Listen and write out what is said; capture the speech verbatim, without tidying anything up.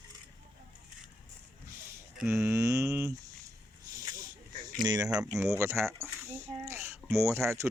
อืม นี่นะครับ หมูกระทะ นี่ค่ะ หมูกระทะชุด